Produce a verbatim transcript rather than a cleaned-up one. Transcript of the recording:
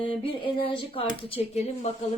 Bir enerji kartı çekelim bakalım.